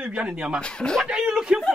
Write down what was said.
Wia ne nneɛma. What are you looking for?